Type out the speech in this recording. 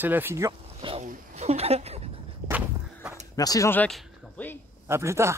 La figure. Ça roule. Merci Jean-Jacques. Je t'en prie. À plus tard.